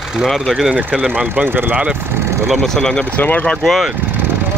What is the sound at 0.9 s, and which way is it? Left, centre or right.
Speech, centre.